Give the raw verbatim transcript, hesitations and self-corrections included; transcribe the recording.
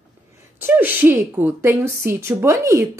Tio Chico tem um sítio bonito.